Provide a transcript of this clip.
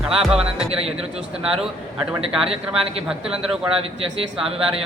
కళాభవనం దగ్గర ఎదురు చూస్తున్నారు. అటువంటి కార్యక్రమానికి భక్తులందరూ కూడా విచ్చేసి స్వామివారి.